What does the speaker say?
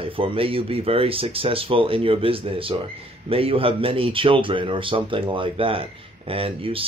Or may you be very successful in your business, or may you have many children, or something like that. And you